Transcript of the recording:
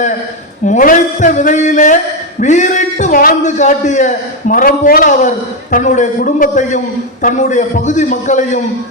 முளைத்த விதையிலே வீறிட்டு வாழ்ந்து காட்டிய மரம் போல அவர் தன்னுடைய குடும்பத்தையும் தன்னுடைய பகுதி மக்களையும்.